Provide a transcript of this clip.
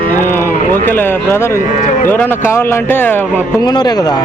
ఓకేలే బ్రదర్, ఎవరైనా కావాలంటే పుంగనూరే కదా?